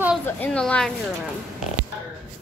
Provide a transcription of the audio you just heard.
Clothes in the laundry room.